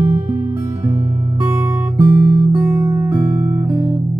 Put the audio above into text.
(no speech)